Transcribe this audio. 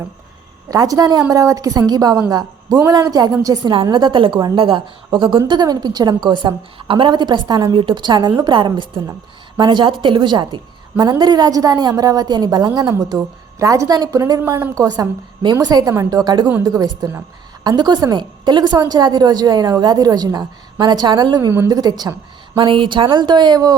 రాజధాని అమరావతికి సంఘీభావంగా భూములను త్యాగం చేసిన అన్నదాతలకు అండగా ఒక గొంతుగా వినిపించడం కోసం అమరావతి ప్రస్థానం యూట్యూబ్ ఛానల్ను ప్రారంభిస్తున్నాం. మన జాతి తెలుగు జాతి, మనందరి రాజధాని అమరావతి అని బలంగా నమ్ముతూ రాజధాని పునర్నిర్మాణం కోసం మేము సైతం అంటూ ఒక అడుగు ముందుకు వేస్తున్నాం. అందుకోసమే తెలుగు సంవత్సరాది రోజు అయిన ఉగాది రోజున మన ఛానల్ను మీ ముందుకు తెచ్చాం. మన ఈ ఛానల్తో ఏవో.